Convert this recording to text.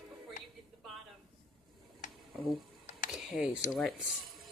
Okay, so let's.